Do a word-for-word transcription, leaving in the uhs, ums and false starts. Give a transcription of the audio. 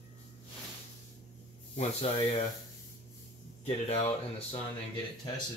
Once I uh, get it out in the sun and get it tested.